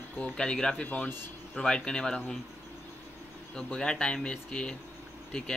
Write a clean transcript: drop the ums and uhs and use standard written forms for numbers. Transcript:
को calligraphy fonts provide करने वाला हूँ। तो बगैर टाइम वेस्ट किए, ठीक है।